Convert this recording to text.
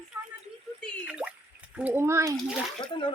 Sana dito, te. Oo nga eh.